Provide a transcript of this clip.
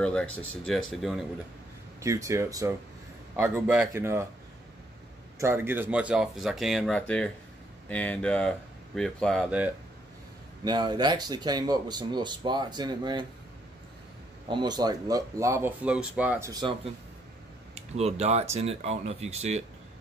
Actually suggested doing it with a Q-tip, so I'll go back and try to get as much off as I can right there and reapply that. Now it actually came up with some little spots in it, man, almost like lava flow spots or something, little dots in it. I don't know if you can see it.